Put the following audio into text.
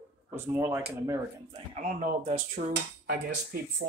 Was more like an American thing. I don't know if that's true. I guess people.